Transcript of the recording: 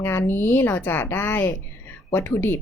งานนี้เราจะได้ วัตถุดิบ